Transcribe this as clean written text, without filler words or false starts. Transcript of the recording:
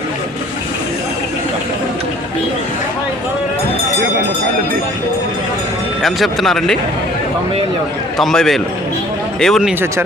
ఎంత చెప్తున్నారండి? 90,000. ఏ ఊరు నుంచి వచ్చారు?